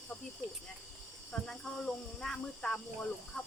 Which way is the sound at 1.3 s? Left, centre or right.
Centre.